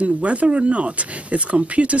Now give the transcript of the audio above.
Whether or not its computer